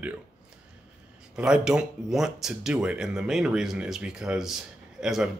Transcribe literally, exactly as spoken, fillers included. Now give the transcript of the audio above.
Do. But I don't want to do it, and the main reason is because, as I've